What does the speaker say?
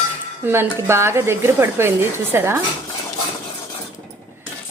మనకి బాగా దగ్గర పడిపోయింది చూసారా.